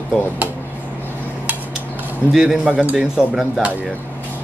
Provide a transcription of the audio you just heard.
Todo. Hindi rin maganda yung sobrang diet.